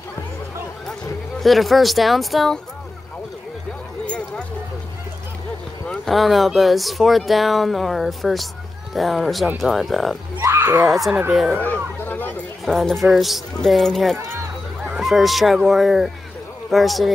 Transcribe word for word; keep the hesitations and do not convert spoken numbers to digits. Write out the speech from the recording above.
Is it a first down still? I don't know, but it's fourth down or first down or something like that. But yeah, that's gonna be it from the first game here at the first Tribe Warrior Varsity.